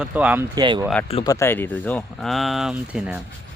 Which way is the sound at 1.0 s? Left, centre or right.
Left.